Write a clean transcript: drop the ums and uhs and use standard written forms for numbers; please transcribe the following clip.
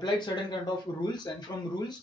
Applied certain kind of rules, and from rules